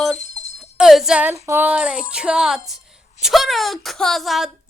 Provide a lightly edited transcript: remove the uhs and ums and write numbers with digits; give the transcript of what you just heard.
Özel harekat. Çoruk kazandı.